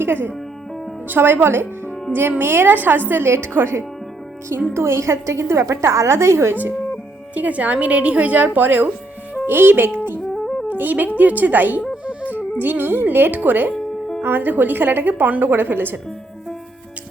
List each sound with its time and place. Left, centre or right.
0.0 s a woman's voice: right
3.2 s a woman's voice: right
6.5 s a woman's voice: right
7.3 s a woman's voice: right
10.2 s music: centre
10.7 s a woman's voice: right